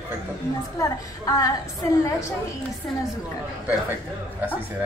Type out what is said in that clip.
Perfecto. Mezclada. Sin leche y sin azúcar. Perfecto, así será.